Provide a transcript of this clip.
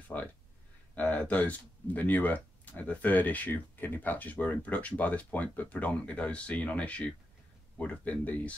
The newer, the third issue kidney pouches were in production by this point, but predominantly those seen on issue would have been these.